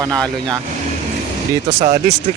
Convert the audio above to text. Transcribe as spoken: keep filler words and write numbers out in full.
Panalo niya dito sa District.